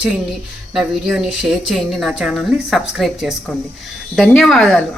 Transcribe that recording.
చేయండి, నా వీడియోని షేర్ చేయండి, నా ఛానల్ని సబ్స్క్రైబ్ చేసుకోండి. ధన్యవాదాలు.